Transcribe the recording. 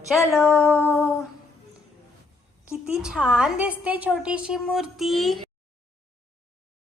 चलो, किती छान दिसते छोटीशी मूर्ती.